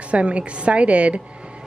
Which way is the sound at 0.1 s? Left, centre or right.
Right.